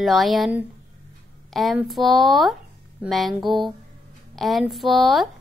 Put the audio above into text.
Lion, M for mango, N for